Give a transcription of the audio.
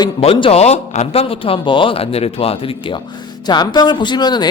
먼저 안방부터 한번 안내를 도와드릴게요. 자, 안방을 보시면은